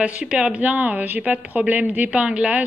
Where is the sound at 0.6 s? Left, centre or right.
Right.